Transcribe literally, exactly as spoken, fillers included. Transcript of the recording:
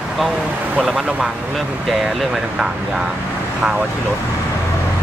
ต้องควรระมัดระวังเรื่องกุญแจเรื่องอะไรต่างๆอย่าพาไว้ที่รถ